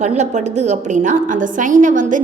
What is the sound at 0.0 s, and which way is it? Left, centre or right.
A woman's voice, right.